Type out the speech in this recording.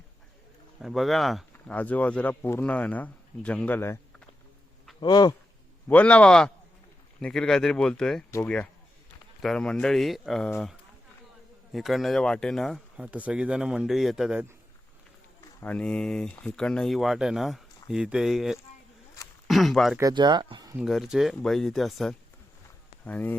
आणि बघा ना, आजूबाजूला पूर्ण आहे ना जंगल आहे. हो, बोल ना बाबा. निखिल काहीतरी बोलतोय, बघूया. तर मंडळी, इकडनं ज्या वाटेनं आता सगळीजणं मंडळी येतात आहेत आणि इकडनं ही वाट आहे ना, ही इथे बारक्याच्या घरचे बैल इथे असतात आणि.